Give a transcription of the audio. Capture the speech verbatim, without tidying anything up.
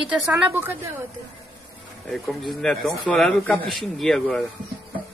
Tá só na boca da outra. É como diz o Netão, florada do Capixingui agora.